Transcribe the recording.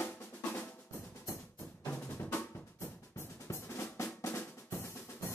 (no speech)